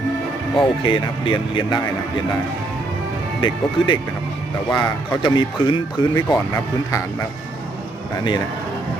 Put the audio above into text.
ก็โอเคนะครับ เรียนได้นะครับเรียนได้ เด็กก็คือเด็กนะครับ แต่ว่าเขาจะมีพื้นไว้ก่อนนะครับ พื้นฐานนะครับนี่นะ